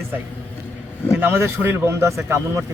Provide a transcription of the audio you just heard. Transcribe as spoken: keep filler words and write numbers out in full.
চাই, কিন্তু আমাদের শরীর বন্ধ আছে, কামড় মারতে।